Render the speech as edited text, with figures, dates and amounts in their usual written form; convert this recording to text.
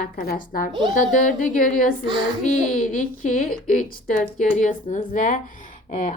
Arkadaşlar, burada 4'ü görüyorsunuz. 1, 2, 3, 4 görüyorsunuz ve